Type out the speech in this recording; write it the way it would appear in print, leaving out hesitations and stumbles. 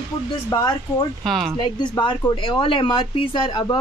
Put this barcode, like this barcode. All MRPs are above.